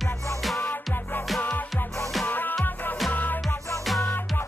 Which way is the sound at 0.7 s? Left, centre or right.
Left.